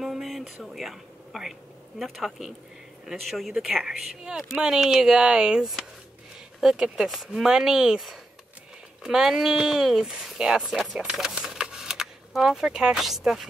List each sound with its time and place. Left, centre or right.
0.0 s a sound: centre
0.7 s speech: centre
3.8 s speech: centre
6.7 s speech: centre
9.0 s speech: centre